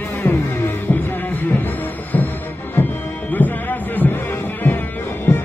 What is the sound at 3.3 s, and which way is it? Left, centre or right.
Music, left.